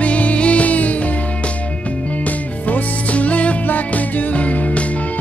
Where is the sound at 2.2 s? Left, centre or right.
Left.